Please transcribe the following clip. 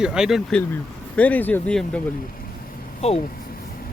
I don't film you. Where is your BMW? Oh.